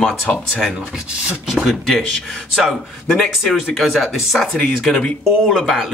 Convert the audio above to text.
My top 10, like, it's such a good dish. So the next series that goes out this Saturday is going to be all about